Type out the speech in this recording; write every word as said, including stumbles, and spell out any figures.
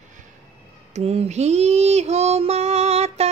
तुम्ही हो माता।